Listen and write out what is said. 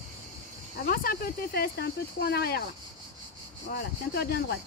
Avance un peu tes fesses, t'es un peu trop en arrière là. Voilà, tiens-toi bien droite.